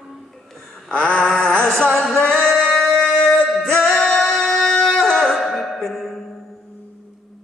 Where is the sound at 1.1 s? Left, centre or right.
Centre.